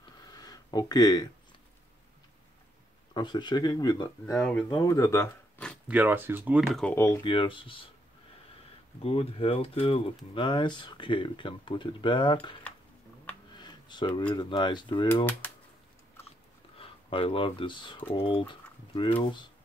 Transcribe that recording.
Okay, after checking, now we know that the gearbox is good because all gears is good, healthy, looking nice. Okay, we can put it back. It's a really nice drill. I love this old drills.